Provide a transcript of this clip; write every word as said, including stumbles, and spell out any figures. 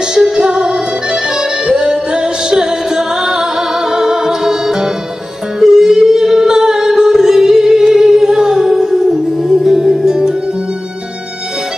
Scetà, e te scetà. I' me vurria durmì.